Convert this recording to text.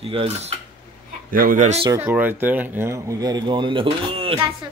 You guys, yeah, we got a circle right there. Yeah, we got it going in the hood.